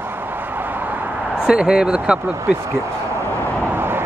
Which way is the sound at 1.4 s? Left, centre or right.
Centre.